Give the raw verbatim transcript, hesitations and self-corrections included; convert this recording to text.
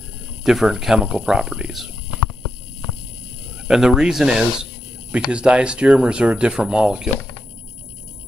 different chemical properties. And the reason is because diastereomers are a different molecule.